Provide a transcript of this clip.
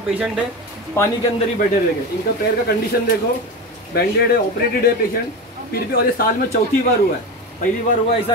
Patient है, पानी के अंदर ही बैठे रह गए। इनका पैर का कंडीशन देखो, बैंडेड है, ऑपरेटेड है पेशेंट, फिर भी। और ये साल में चौथी बार हुआ है, पहली बार हुआ ऐसा।